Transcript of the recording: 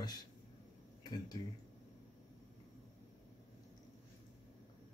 Could do.